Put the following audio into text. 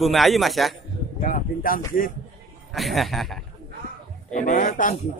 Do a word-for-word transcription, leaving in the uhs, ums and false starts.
Bumiayu Mas ya. Ya, bin Tamjid. Ini. Tamjid.